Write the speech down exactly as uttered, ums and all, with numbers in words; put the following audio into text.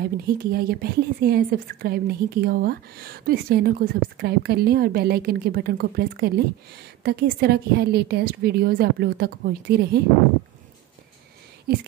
नहीं किया या पहले से है सब्सक्राइब नहीं किया हुआ तो इस चैनल को सब्सक्राइब कर लें और बेल आइकन के बटन को प्रेस कर लें ताकि इस तरह की हर लेटेस्ट वीडियोज़ आप लोगों तक पहुंचती रहें। इसके।